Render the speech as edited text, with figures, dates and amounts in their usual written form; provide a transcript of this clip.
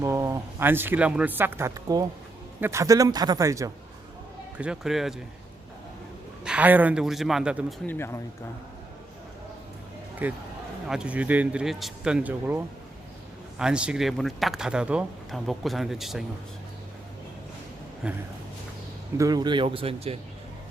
뭐 안식일 날 문을 싹 닫고, 그러니까 닫으려면 다 닫아야죠. 그죠? 그래야지. 다 열었는데 우리 집만 안 닫으면 손님이 안 오니까. 이렇게 아주 유대인들이 집단적으로 안식일에 문을 딱 닫아도 다 먹고 사는데 지장이 없어요. 예. 늘 우리가 여기서 이제.